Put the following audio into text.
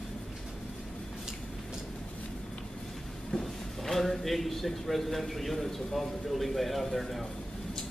186 residential units above the building they have there now.